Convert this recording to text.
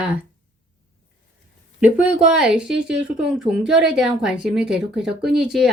리플과 SEC 소송 종결에 대한 관심이 계속해서 끊이지